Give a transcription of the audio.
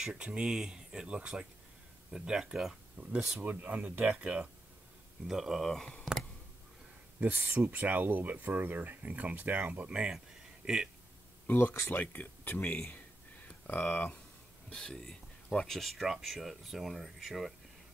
To me, it looks like the Deka. This would, on the Deka, the this swoops out a little bit further and comes down, but man, it looks like it to me. Let's see. Watch this drop shut. So I wonder if I can show it.